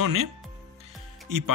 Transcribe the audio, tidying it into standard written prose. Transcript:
Y